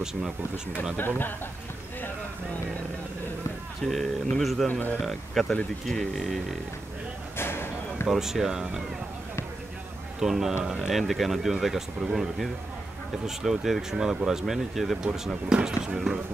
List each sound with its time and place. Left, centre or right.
0.9 s speech: left
3.8 s speech: centre
4.6 s a man's voice: left
5.0 s speech: centre
7.3 s a sound: left
8.1 s speech: centre
10.2 s speech: centre